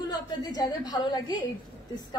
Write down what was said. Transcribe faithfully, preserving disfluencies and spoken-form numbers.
আপনাদের যাদের ভালো লাগে এই।